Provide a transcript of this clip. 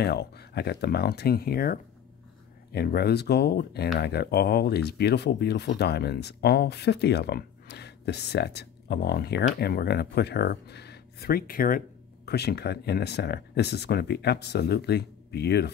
I got the mounting here in rose gold, and I got all these beautiful, beautiful diamonds, all 50 of them, the set along here, and we're going to put her 3 carat cushion cut in the center. This is going to be absolutely beautiful.